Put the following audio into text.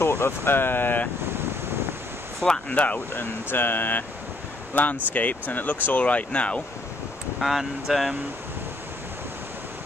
Sort of flattened out and landscaped, and it looks all right now. And